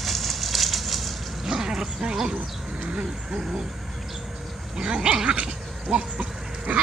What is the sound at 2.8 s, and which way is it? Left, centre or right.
Speech, right.